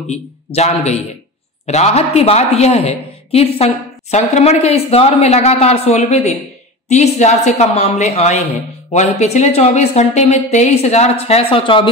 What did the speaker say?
की जान गई है। राहत की बात यह है कि संक्रमण के इस दौर में लगातार 16वें दिन 30,000 से कम मामले आए हैं। वहीं पिछले 24 घंटे में 23,624।